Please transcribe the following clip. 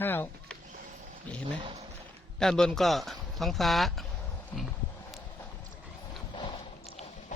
ข้าว นี่เห็นไหม ด้านบนก็ท้องฟ้า